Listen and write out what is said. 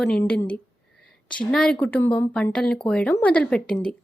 నిండింది. చిన్నారి కుటుంబం పంటల్ని కోయడం మొదలుపెట్టింది.